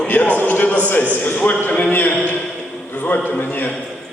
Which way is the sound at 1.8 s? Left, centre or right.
Left.